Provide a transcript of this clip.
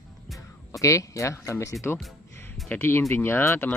Oke ya, sampai situ. Jadi intinya teman.